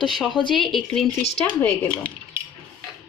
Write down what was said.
সহজেই এই ক্রিম চিজটা হয়ে গেল।